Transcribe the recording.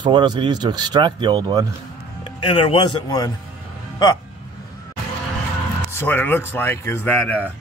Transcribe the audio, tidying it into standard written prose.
For what I was going to use to extract the old one, and there wasn't one. Huh. So what it looks like is that